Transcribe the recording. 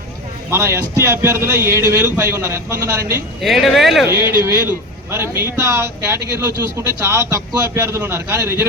మన ఎస్టీ అభ్యర్థులే 7,000కు పైగా ఉన్నారు. ఎంతమంది ఉన్నారండి? 7,000. 7,000. మరి మిగతా కేటగిరీలో చూసుకుంటే చాలా తక్కువ అభ్యర్థులు ఉన్నారు. కానీ.